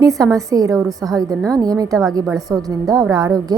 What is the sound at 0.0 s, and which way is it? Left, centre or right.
A woman's voice, centre.